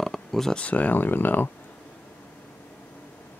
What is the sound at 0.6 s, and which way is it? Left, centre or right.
Speech, left.